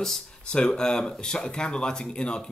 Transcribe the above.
So candle lighting in our